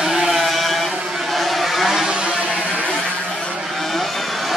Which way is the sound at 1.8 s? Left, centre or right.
Centre.